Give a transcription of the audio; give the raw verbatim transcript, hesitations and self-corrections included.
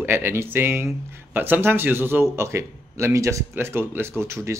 Add anything, but sometimes you also, okay, let me just let's go let's go through this.